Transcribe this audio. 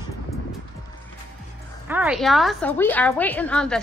All right, y'all, so we are waiting on the